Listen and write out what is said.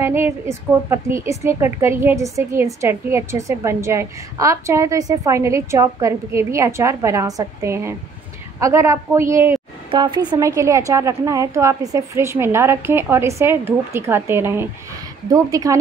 मैंने इसको पतली इसलिए कट करी है जिससे कि इंस्टेंटली अच्छे से बन जाए। आप चाहें तो इसे फाइनली चॉप करके भी अचार बना सकते हैं। अगर आपको ये काफ़ी समय के लिए अचार रखना है तो आप इसे फ्रिज में ना रखें और इसे धूप दिखाते रहें। धूप दिखाने।